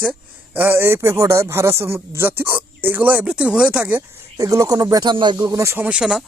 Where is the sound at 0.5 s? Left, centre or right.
Right.